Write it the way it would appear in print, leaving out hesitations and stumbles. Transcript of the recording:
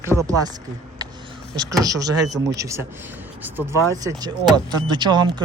Крила пластикові. Я ж кажу, що вже геть замучився. 120. О, то до чого вам.